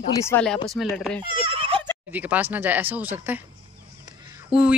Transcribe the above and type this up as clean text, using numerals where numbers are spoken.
Police वाले आपस में लड़ रहे हैं, दीदी के पास ना जाए, ऐसा हो सकता है।